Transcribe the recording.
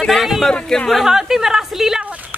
देवर के मन। बुढ़ौती में रसलीला हो।